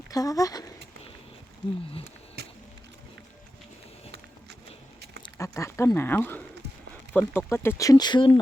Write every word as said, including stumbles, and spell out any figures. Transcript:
คะ อืม อากาศก็หนาว ฝนตกก็จะชื้นๆหน่อย